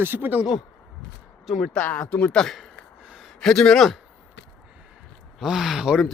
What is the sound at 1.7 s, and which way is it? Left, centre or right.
Speech, centre.